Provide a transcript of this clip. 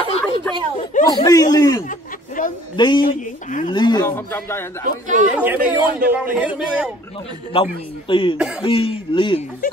Đi liền. Đi liền. Đồng tiền đi liền.